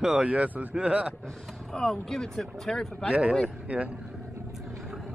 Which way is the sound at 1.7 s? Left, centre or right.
Centre.